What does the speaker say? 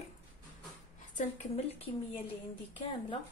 حتى نكمل الكمية اللي عندي كاملة.